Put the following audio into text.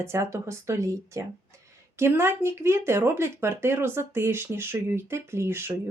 ХХ століття. Кімнатні квіти роблять квартиру затишнішою й теплішою.